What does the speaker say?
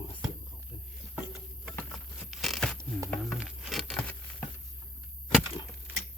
เสียมเขากัน น้ำ